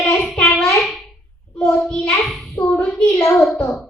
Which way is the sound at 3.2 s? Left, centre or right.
Left.